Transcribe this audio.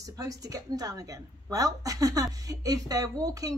Supposed to get them down again? Well, if they're walking